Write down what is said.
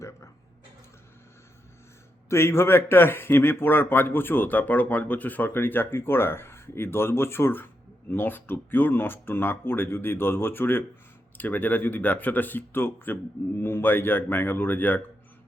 ব্যাপার। তো এইভাবে একটা এমএ পড়ার 5 বছর, তারপরও 5 বছর সরকারি চাকরি করা, এই 10 বছর নষ্ট, পিওর নষ্ট না করে যদি 10 বছরে সে বেচারা যদি ব্যবসাটা শিখতো, সে মুম্বাই যাক, ব্যাঙ্গালোরে যাক।